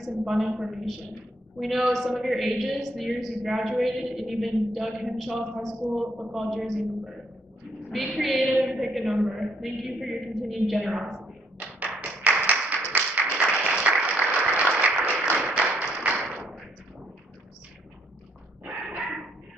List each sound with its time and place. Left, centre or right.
0.0 s a woman's voice: centre
11.8 s tap: centre
13.1 s applause: centre
15.4 s a sound: centre
18.7 s dog: centre